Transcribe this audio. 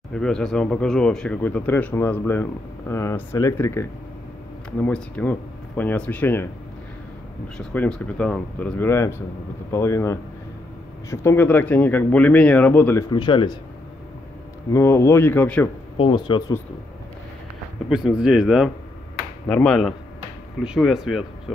Ребят, сейчас я вам покажу вообще какой-то трэш у нас, блин, с электрикой на мостике, ну, в плане освещения. Сейчас ходим с капитаном, разбираемся. Это половина. Еще в том контракте они как более-менее работали, включались. Но логика вообще полностью отсутствует. Допустим, здесь, да, нормально. Включил я свет, все.